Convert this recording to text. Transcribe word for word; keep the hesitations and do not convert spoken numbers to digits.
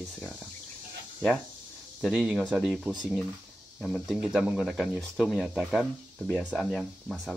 Sekarang. Ya. Jadi nggak usah dipusingin. Yang penting kita menggunakan used to menyatakan kebiasaan yang masa.